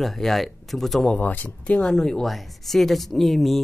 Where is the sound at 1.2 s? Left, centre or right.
Centre.